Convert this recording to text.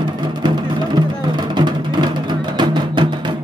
(no speech)